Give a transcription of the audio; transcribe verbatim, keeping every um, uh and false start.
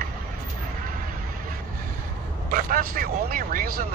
But if that's the only reason.